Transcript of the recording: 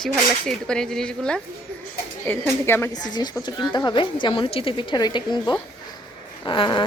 ভালো লাগছে এই দোকানের জিনিসগুলা। এখান থেকে আমার কিছু জিনিসপত্র কিনতে হবে, যেমন চিতই পিঠার ওইটা কিনবো।